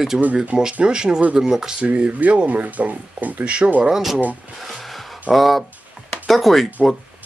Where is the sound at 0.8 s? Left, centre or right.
Centre.